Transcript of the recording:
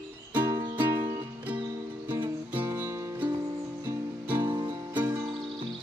(no speech)